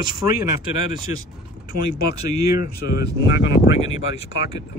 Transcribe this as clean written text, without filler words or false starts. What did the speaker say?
It's free, and after that it's just 20 bucks a year, so it's not going to break anybody's pocket.